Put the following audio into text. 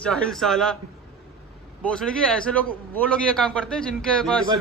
जाहिल साला भोसड़ी के ऐसे लोग, वो लोग ये काम करते हैं जिनके पास।